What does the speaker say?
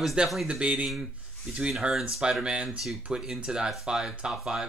Was definitely debating between her and Spider-Man to put into that top five.